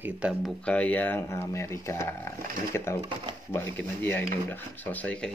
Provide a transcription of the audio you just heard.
Kita buka yang Amerika. Ini kita balikin aja ya, ini udah selesai.